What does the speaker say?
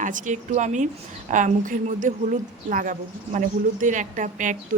আজকে একটু আমি মুখের মধ্যে হলুদ লাগাবো, মানে হলুদের একটা প্যাক।